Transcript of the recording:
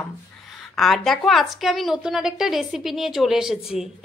আর দেখো, আজকে আমি নতুন আরেকটা রেসিপি নিয়ে চলে এসেছি।